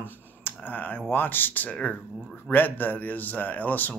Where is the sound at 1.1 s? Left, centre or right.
Left.